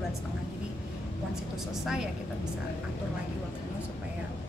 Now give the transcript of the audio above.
Setengah. Jadi once itu selesai ya kita bisa atur lagi waktunya supaya.